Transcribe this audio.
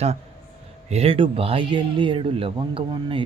ಎರಡು ಬಾಯಿಯಲ್ಲಿ ಎರಡು ಲವಂಗವನ್ನು.